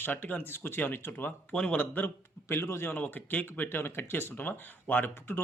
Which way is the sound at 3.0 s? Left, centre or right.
Left.